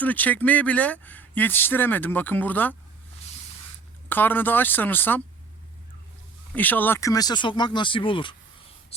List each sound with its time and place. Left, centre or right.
0.0 s speech: centre
4.1 s speech: centre
6.6 s speech: centre
8.9 s a sound: centre